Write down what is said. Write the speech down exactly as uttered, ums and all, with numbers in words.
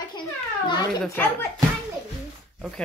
I can, now I can Let me look at it. tell what time it is. Okay.